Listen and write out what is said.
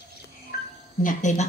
Ngạc Tây Bắc.